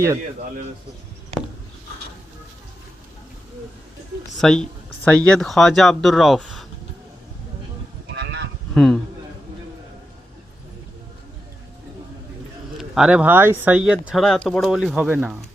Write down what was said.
সৈয়দ খাজা আব্দুর রউফ। হুম। আরে ভাই, সৈয়দ ছাড়া এত বড় ওলি হবে না।